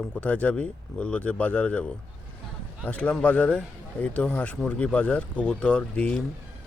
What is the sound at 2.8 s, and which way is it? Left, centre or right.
Speech, centre.